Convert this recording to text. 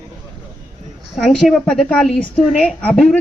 సంక్షేమ పథకాలు ఇస్తూనే అభివృద్ధి.